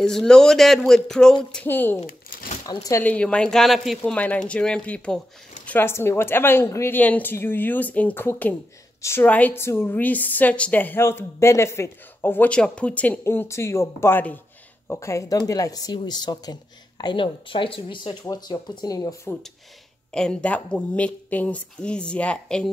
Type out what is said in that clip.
It's loaded with protein. I'm telling you, my Ghana people, my Nigerian people, trust me, whatever ingredient you use in cooking, try to research the health benefit of what you're putting into your body. Okay, don't be like, see who is talking. I know, try to research what you're putting in your food, and that will make things easier and